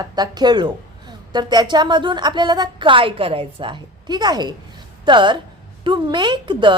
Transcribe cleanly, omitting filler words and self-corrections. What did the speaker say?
आत्ता खेळलो, तर त्याच्यामधून आपल्याला आता काय करायचं आहे? ठीक आहे. तर to make the